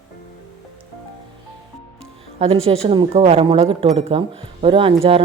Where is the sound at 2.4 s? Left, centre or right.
Right.